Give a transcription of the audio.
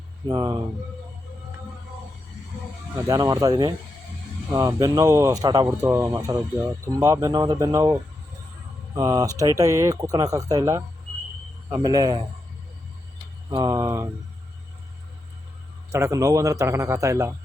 ಧ್ಯಾನ ಮಾಡ್ತಾಯಿದ್ದೀನಿ. ಬೆನ್ನೋವು ಸ್ಟಾರ್ಟ್ ಆಗ್ಬಿಡ್ತು ಮಾಸ್ಟರ್. ತುಂಬ ಬೆನ್ನೋವು ಅಂದರೆ ಬೆನ್ನೋವು, ಸ್ಟ್ರೈಟಾಗಿ ಕೂತ್ಕೊಳಕ್ಕಾಗ್ತಾಯಿಲ್ಲ. ಆಮೇಲೆ ನೋವು ಅಂದರೆ ತಡ್ಕೊಳಕ್ಕಾಗ್ತಾಯಿಲ್ಲ.